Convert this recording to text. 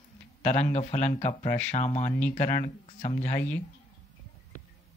तरंग फलन का प्रसामान्यीकरण समझाइए।